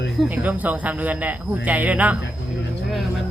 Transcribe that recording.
อยากร่วม2-3 เดือนแหละฮู้ใจด้วยเนาะ จักเดือน เออมัน